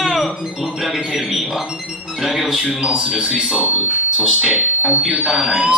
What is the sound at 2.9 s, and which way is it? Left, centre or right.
Speech, right.